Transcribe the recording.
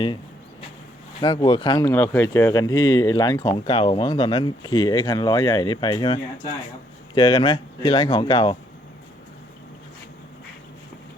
น่ากลัวครั้งหนึ่งเราเคยเจอกันที่ไอ้ร้านของเก่ามั้งตอนนั้นขี่ไอ้คันล้อใหญ่นี่ไปใช่ไหม เนี่ยใช่ครับ เจอกันไหมที่ร้านของเก่า